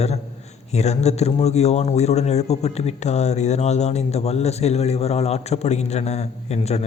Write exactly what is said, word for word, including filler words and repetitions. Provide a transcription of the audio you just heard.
இறந்த திருமுழுக்கு யோவான் உயிருடன் எழுப்பப்பட்டு விட்டார். இதனால்தான் இந்த வல்ல செயல்கள் இவரால் ஆற்றப்படுகின்றன என்றனர்.